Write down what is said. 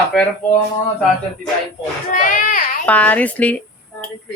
Pero po ang mga charger design po. Paris.